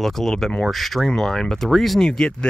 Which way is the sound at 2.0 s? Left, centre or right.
Centre.